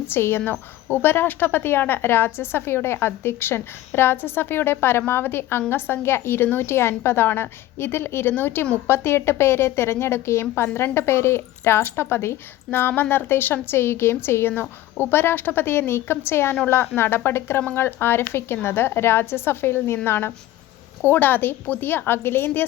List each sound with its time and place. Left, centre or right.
0.1 s speech: left
8.9 s a woman's voice: left
21.0 s speech: left